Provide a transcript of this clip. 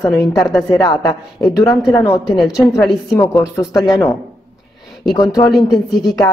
In tarda serata e durante la notte nel centralissimo corso Staglianò. I controlli intensificati.